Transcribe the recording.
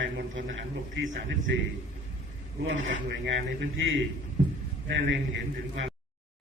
มณฑลทหารบกที่ 34 ร่วมกับหน่วยงานในพื้นที่ ได้เล็งเห็นถึงความ